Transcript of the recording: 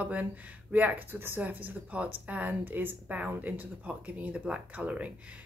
Reacts with the surface of the pot and is bound into the pot, giving you the black colouring.